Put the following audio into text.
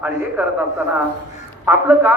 आणि हे करत असताना आपलं काम.